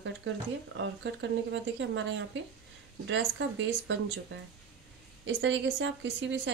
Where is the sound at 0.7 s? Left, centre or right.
Right.